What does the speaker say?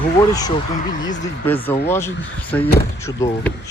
Говорить, що автомобіль їздить без зауважень, все є чудово.